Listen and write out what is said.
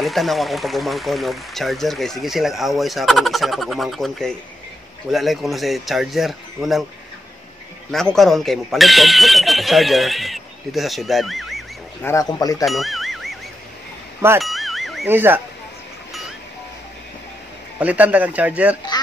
Palitan ako akong pag-umangkon og charger kay sige silang away sa akong isa ka pag-umangkon kay wala lang kuno sa charger. Unang na ako karon kay mopalit og charger dito sa syudad. Nara akong palitan, no. Mat, yung isa. Palitan ta kag charger.